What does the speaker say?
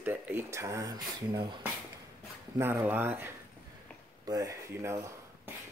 That 8 times, you know, not a lot, but you know,